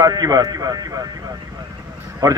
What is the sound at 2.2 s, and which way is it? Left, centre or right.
Speech, right.